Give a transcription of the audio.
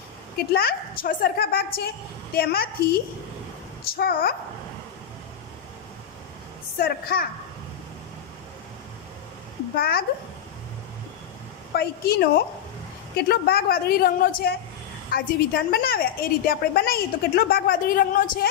કેટલા? 6 સરખા ભાગ છે. તેમાંથી 6 સરખા ભાગ પૈકીનો કેટલો ભાગ વાદળી રંગનો છે? આ જે વિધાન બનાવ્યા એ રીતે આપણે બનાવીએ તો કેટલો ભાગ વાદળી રંગનો છે?